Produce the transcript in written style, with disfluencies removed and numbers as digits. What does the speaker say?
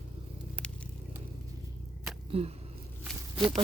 Di pa.